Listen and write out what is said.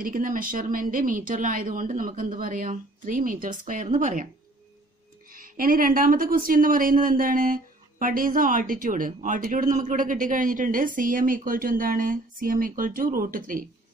ഇരിക്കുന്ന മെഷർമെന്റ് മീറ്ററിലായതുകൊണ്ട് നമുക്ക് എന്ത് പറയാം? 3 മീറ്റർ സ്ക്വയർ എന്ന് പറയാം. ഇനി രണ്ടാമത്തെ ക്വസ്റ്റ്യൻ എന്ന് പറയുന്നത് എന്താണ്? What is the altitude? Altitude നമുക്കിവിടെ കിട്ടിക്കഴിഞ്ഞിട്ടുണ്ട്. CM equal to എന്താണ്? CM equal to √3.